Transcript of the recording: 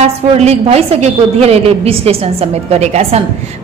Password leak भइसकेको धेरैले विश्लेषण समेत गरेका छन्।